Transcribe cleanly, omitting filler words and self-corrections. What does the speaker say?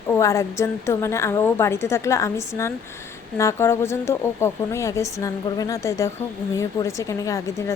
ও আর একজন তো মানে ও বাড়িতে থাকলে আমি স্নান না করা পর্যন্ত ও কখনোই আগে স্নান করবে না। তাই দেখো ঘুমিয়ে পড়েছে, কেন কি আগের দিন।